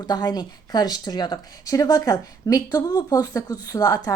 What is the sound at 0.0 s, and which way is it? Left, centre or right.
Speech, left.